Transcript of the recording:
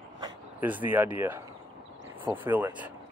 Is the idea. Fulfill it.